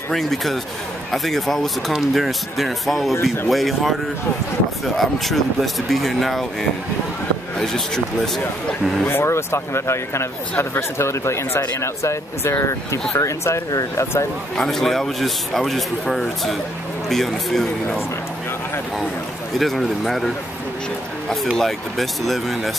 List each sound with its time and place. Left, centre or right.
0.1 s speech: centre
7.5 s speech: centre
9.0 s speech: left
14.6 s speech: centre
19.6 s speech: centre
21.5 s speech: centre